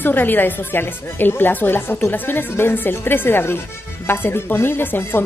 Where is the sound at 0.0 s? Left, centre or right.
Left.